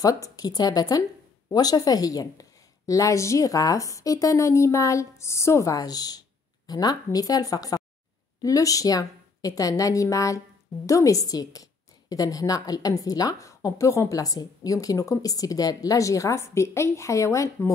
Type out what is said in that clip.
كتابة وشفهيا. La girafe est un animal sauvage. هنا مثال فقط. Le chien est un animal domestique. إذا هنا الأمثلة، on peut remplacer، يمكنكم استبدال la girafe بأي حيوان.